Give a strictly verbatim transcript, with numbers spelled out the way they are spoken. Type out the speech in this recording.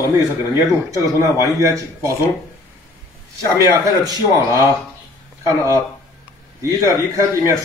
内侧给它捏住，这个时候呢，往一边紧，放松。下面啊开始劈网了啊，看到啊，离这离开地面。